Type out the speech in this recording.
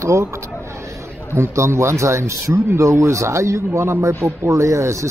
Und dann waren sie auch im Süden der USA irgendwann einmal populär. Es ist